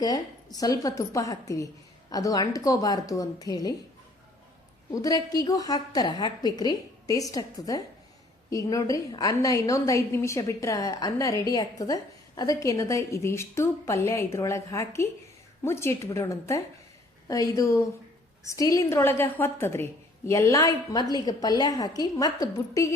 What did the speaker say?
ಸ್ವಲ್ಪ ತುಪ್ಪ ಹಾಕ್ತೀವಿ, ಅದು ಅಂಟ್ಕೋಬಾರ್ದು ಅಂಥೇಳಿ. ಉದುರಕ್ಕಿಗೂ ಹಾಕ್ತಾರೆ, ಹಾಕ್ಬೇಕ್ರಿ, ಟೇಸ್ಟ್ ಆಗ್ತದೆ. ಈಗ ನೋಡ್ರಿ, ಅನ್ನ ಇನ್ನೊಂದು 5 ನಿಮಿಷ ಬಿಟ್ರೆ ಅನ್ನ ರೆಡಿ ಆಗ್ತದೆ. ಅದಕ್ಕೇನದ, ಇದು ಇಷ್ಟು ಪಲ್ಯ ಇದ್ರೊಳಗೆ ಹಾಕಿ ಮುಚ್ಚಿಟ್ಬಿಡೋಣಂತ. ಇದು ಸ್ಟೀಲಿಂದ್ರೊಳಗೆ ಹೊತ್ತದ್ರಿ ಎಲ್ಲ. ಮೊದ್ಲಿಗೆ ಪಲ್ಯ ಹಾಕಿ ಮತ್ತು ಬುಟ್ಟಿಗೆ.